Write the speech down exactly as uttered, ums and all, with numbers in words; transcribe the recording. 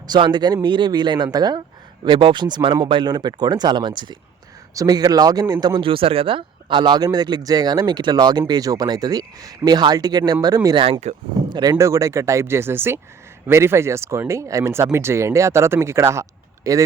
So అందుకని మీరే వీలైనంతగా web options మన మొబైల్లోనే పెట్టుకోవడం చాలా మంచిది. సో మీకు ఇక్కడ లాగిన్ ఇంతకుముందు చూసారు కదా, ఆ లాగిన్ మీద క్లిక్ చేయగానే మీకు ఇట్లా login page open అవుతుంది. మీ hall ticket number, మీ ర్యాంక్ రెండు కూడా ఇక్కడ టైప్ చేసేసి వెరిఫై చేసుకోండి, I mean submit చేయండి. ఆ తర్వాత మీకు ఇక్కడ ఏదైతే